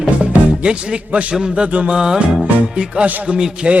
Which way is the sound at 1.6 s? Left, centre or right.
Right.